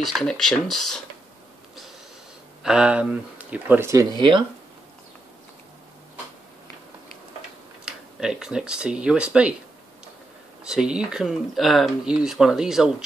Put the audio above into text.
These connections, you put it in here, and it connects to USB. So you can use one of these old